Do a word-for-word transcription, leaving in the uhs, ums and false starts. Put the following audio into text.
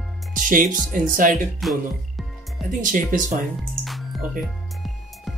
Shapes inside the cloner. I think shape is fine. Okay.